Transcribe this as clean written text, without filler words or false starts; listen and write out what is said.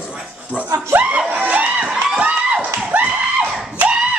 Brother.